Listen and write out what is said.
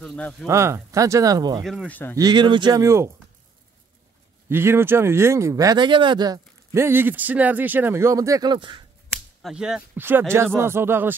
Narx yo'q. Ha, qancha narx bor? 23 dan. 23 ham yo'q. 23 ham yo'q. Yangi va'daga va'da. Men yigit kishilarga ishonaman. Yo'q, bunday qilib aka, ushlab jazman savdo qilish.